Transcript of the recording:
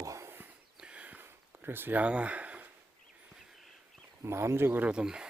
그래서 양아 마음적으로도.